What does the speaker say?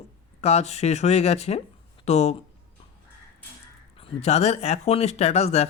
কাজ শেষ হয়ে গেছে। তো যাদের এখন স্ট্যাটাস দেখা।